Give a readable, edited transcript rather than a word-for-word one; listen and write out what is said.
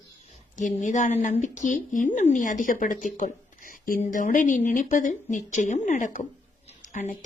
என் மீதான நம்பிக்கையை இன்னும் நீ அதிகப்படுத்திக் கொள். இந்த நொடி நீ நினைப்பது நிச்சயம் நடக்கும். அனைத்து.